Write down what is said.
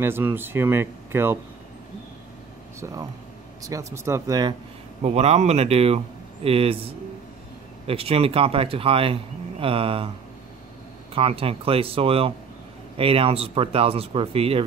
Organisms, humic, kelp. So it's got some stuff there. But what I'm gonna do is extremely compacted high content clay soil, 8 ounces per 1,000 square feet.